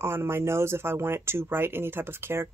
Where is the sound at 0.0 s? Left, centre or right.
Right.